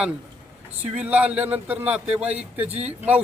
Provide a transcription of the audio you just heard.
आणलं. सिव्हिलला आणल्यानंतर नातेवाईक त्याची मावशी.